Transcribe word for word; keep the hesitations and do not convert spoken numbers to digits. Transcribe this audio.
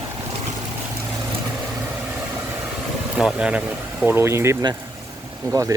รอดแล้วนะโปโลยิงดิฟนะ มันก็เสีย